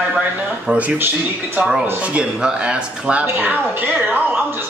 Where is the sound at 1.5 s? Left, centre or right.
Centre.